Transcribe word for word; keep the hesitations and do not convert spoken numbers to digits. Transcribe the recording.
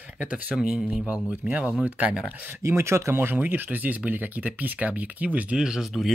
Это все меня не волнует. Меня волнует камера. И мы четко можем увидеть, что здесь были какие-то писька-объективы, здесь же сдурели.